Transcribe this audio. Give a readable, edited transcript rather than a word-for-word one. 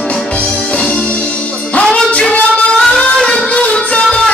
Auzi mea măicuța.